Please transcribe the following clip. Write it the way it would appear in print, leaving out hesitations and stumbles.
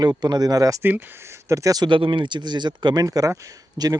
उत्पन्न देणाऱ्या असतील तर त्यासुद्धा तुम्ही निश्चितच याच्यात कमेंट करा, जेणे.